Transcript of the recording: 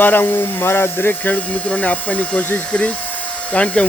દ્વારા હું મારા દરેક ખેડૂત મિત્રોને આપવાની કોશિશ કરીશ, કારણ કે.